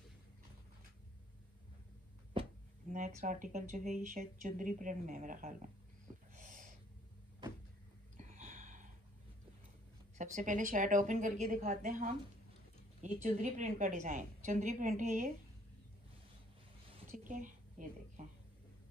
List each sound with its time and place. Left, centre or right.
3.2 s speech: right
6.3 s snort: right
8.2 s a sound: right
10.1 s speech: right
17.1 s a woman's voice: right